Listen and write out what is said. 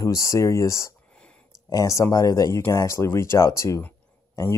Who's serious and somebody that you can actually reach out to. And